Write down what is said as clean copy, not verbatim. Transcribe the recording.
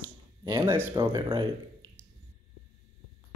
And I spelled it right.